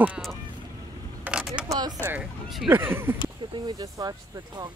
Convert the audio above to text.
Wow. You're closer. You cheated. Good thing we just watched the tall.